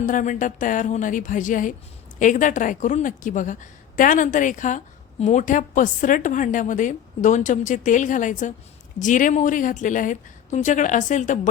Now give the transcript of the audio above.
15 मिनिटात तयार होणारी भाजी आहे. एकदा ट्राय करून नक्की बघा. त्यानंतर एका मोठ्या पसरट भांड्यामध्ये 2 चमचे तेल घालायचं. जिरे मोहरी घातलेले आहेत. तुमच्याकडे असेल तर.